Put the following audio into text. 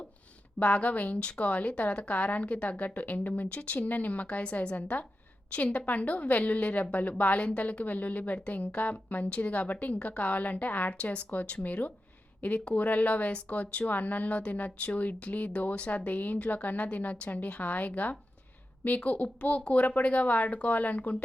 బాగా వేయించుకోవాలి. తర్వాత కారానికి తగ్గట్టు ఎండుమిర్చి, చిన్న నిమ్మకాయ సైజ్ అంతా చింతపండు, వెల్లుల్లి రెబ్బలు. బాలింతలకి వెల్లుల్లి పెడితే ఇంకా మంచిది కాబట్టి ఇంకా కావాలంటే యాడ్ చేసుకోవచ్చు మీరు. ఇది కూరల్లో వేసుకోవచ్చు, అన్నంలో తినొచ్చు, ఇడ్లీ, దోశ దేంట్లో కన్నా తినొచ్చండి హాయిగా. మీకు ఉప్పు కూర పొడిగా వాడుకోవాలనుకుంటే.